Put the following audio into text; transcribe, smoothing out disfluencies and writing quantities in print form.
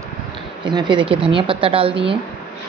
इसमें फिर देखिए धनिया पत्ता डाल दिए।